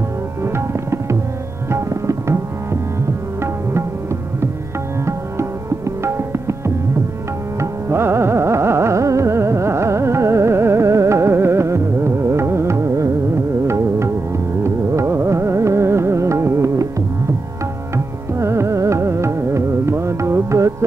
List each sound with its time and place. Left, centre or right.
0.4 s tabla: right
5.0 s tabla: right
7.9 s carnatic music: right
13.7 s music: right
17.9 s music: right